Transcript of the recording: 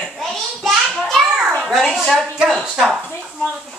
Ready, set, go! Ready, set, go. Stop.